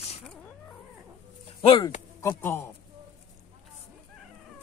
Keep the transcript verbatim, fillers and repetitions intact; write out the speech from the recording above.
Hoi, kop kop.